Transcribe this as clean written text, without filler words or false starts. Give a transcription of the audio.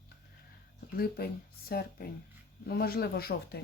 Липень, серпень, ну, можливо, жовтень.